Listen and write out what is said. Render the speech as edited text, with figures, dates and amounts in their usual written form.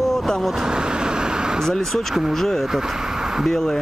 Там вот за лесочком уже этот белое.